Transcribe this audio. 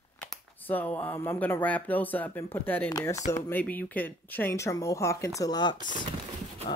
So I'm going to wrap those up and put that in there. So maybe you could change her mohawk into locks.